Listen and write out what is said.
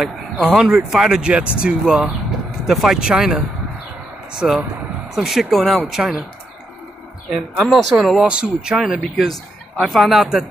Like 100 fighter jets to fight China. So some shit going on with China. And I'm also in a lawsuit with China because I found out that